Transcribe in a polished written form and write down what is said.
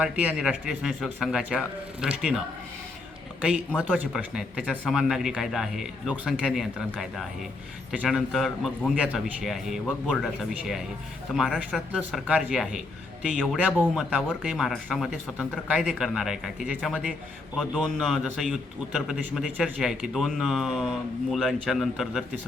Party आणि राष्ट्रीय स्वयंसेवक संघाच्या दृष्टीनं काही महत्त्वाचे प्रश्न आहेत. त्याच्यात समान नागरी कायदा आहे, लोकसंख्या नियंत्रण कायदा आहे, त्याच्यानंतर मग भोंग्याचा विषय आहे, वक्फ बोर्डाचा विषय आहे. तर महाराष्ट्रातलं सरकार जे आहे ते एवढ्या बहुमतावर काही महाराष्ट्रामध्ये स्वतंत्र कायदे करणार आहे का, की ज्याच्यामध्ये दोन, जसं उत्तर प्रदेशमध्ये चर्चा आहे की दोन मुलांच्या नंतर जर तिसरं